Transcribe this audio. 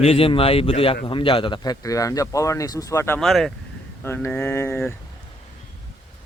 મ્યુઝિયમમાં એ બધું આખું સમજાવતા હતા ફેક્ટરી વાળા. જો પવનની સુસવાટા મારે અને.